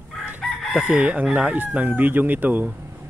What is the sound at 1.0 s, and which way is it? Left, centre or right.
Speech, right.